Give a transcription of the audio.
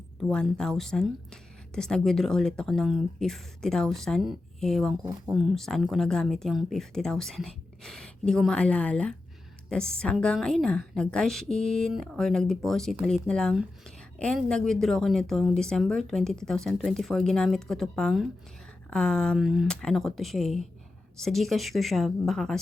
1,000. Tapos nag-withdraw ulit ako ng 50,000. Ewan ko kung saan ko nagamit yung 50,000 eh. Hindi ko maalala. Tapos hanggang ayun na, nag-cash in or nag-deposit, maliit na lang. And nag-withdraw ko nito yung December 20, 2024. Ginamit ko to pang, ano ko to siya eh. Sa GCash ko siya, baka kasi.